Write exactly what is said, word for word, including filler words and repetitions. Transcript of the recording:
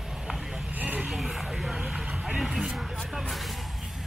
I didn't think you were, I thought we were.